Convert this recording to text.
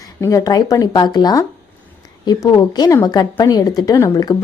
நீங்கள் ட்ரை பண்ணி பார்க்கலாம். இப்போ ஓகே, நம்ம கட் பண்ணி எடுத்துட்டு நம்மளுக்கு.